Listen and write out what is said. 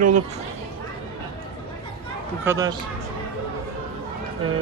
Olup bu kadar.